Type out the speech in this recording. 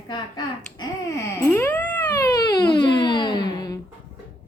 কা কা।